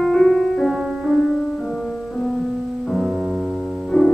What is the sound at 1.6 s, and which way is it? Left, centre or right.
Music, centre.